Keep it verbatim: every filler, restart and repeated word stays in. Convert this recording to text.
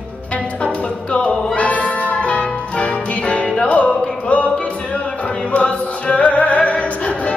And up a ghost. He did the hokey pokey till the cream was churned.